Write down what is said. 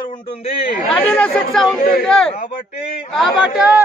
ఉంటుంది, కఠిన శిక్ష ఉంటుంది. కాబట్టి.